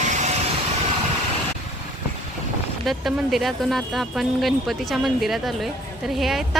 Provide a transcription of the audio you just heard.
दत्त मंदिरातून आता आपण गणपतीच्या मंदिरात आलोय. तर हे आहे.